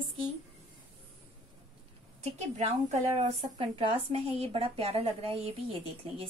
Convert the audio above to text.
इसकी, ठीक है, ब्राउन कलर और सब कंट्रास्ट में है, ये बड़ा प्यारा लग रहा है ये भी। ये देख लें, ये।